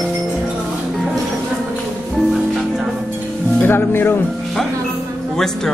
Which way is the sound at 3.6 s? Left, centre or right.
Left.